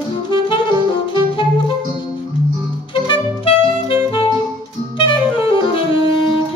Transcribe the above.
(no speech)